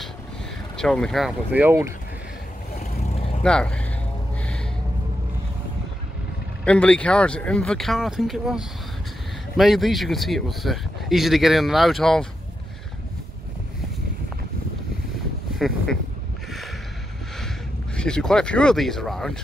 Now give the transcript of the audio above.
Showing the car, but the old now Invacar, I think it was, made these. You can see it was easy to get in and out of. There's quite a few of these around.